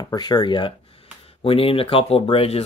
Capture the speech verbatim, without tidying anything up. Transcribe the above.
Not for sure yet. We named a couple of bridges.